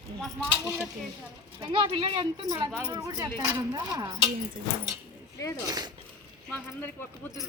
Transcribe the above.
మాకు మామూలుగా చేశారు. గంగా, ఆ పిల్లడు ఎంత ఉన్నాడు? ఆ పిల్లోడు కూడా చేస్తాడు గంగా. లేదు, మాకందరికి ఒక్క పొద్దు.